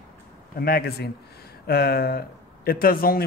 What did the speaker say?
A magazine. It does only